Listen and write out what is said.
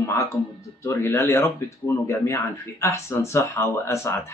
معاكم الدكتور هلال، يا رب تكونوا جميعا في أحسن صحة وأسعد.